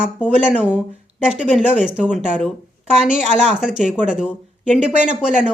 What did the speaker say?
పువ్వులను డస్ట్బిన్లో వేస్తూ ఉంటారు. కానీ అలా అసలు చేయకూడదు. ఎండిపోయిన పూలను.